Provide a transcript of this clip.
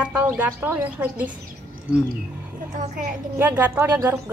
Gatel-gatel ya, like this. Gatel kayak gini. Ya gatel, dia garuk.